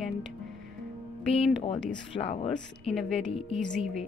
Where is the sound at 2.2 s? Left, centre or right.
Left.